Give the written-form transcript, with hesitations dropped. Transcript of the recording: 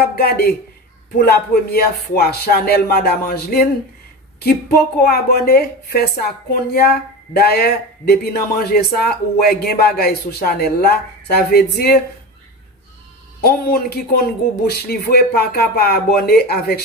Ap gade pou la premyè fwa chanèl Madam Angeline ki poko abòne, fè sa konnya. Dayè depi nan manje sa ou wè gen bagay sou chanèl la, sa vle di on moun ki konn gou bouch li vre paka pa abòne avèk.